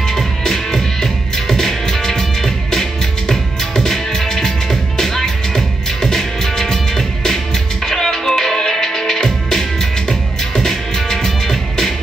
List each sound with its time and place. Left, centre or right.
0.4 s music: centre